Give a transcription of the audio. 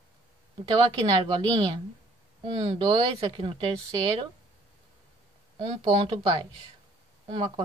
Então, aqui na argolinha, 1, 2, aqui no terceiro, um ponto baixo, uma